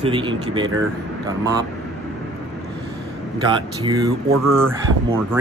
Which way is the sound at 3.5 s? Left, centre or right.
Centre.